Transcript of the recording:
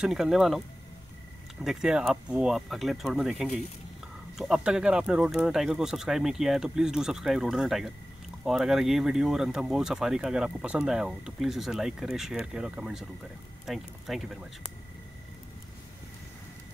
से निकलने वाला हूँ, देखते हैं आप अगले एपिसोड में देखेंगे ही। तो अब तक अगर आपने road runner tiger को सब्सक्राइब नहीं किया है तो please do subscribe road runner tiger. और अगर ये वीडियो रणथंभौर सफारी का अगर आपको पसंद आया हो तो प्लीज़ इसे लाइक करें, शेयर करें और कमेंट ज़रूर करें। Thank you very much.